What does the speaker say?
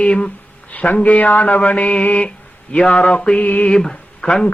சங்கையானவனே, யா Raqeeb.